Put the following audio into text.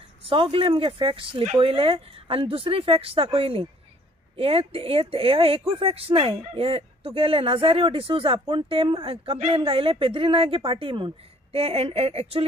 सगले मुगे फॅक्ट्स लिपयले आनी दुसरी फॅक्ट्स दाखयली. हे एकूय फॅक्ट्स नाय. हे तुगेले नाजारियो डिसुजा, पूण ते कंप्लेन घायले पेद्रिनागे पार्टी म्हूण. ते एक्चुली.